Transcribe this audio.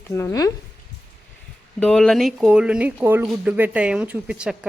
దోళ్ళని కోళ్ళని కోళ్ళు గుడ్డు పెట్టాయేమో చూపించక్క.